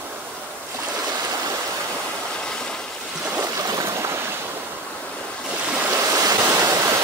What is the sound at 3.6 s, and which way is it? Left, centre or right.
Stream, right.